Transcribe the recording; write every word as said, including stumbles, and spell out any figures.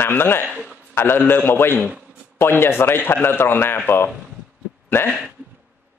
ហ្នឹងឥឡូវលើកមកវិញ បញ្ញសរីស្ថិតនៅត្រង់ណាបងណា?